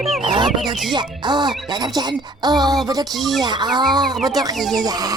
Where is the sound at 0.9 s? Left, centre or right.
Right.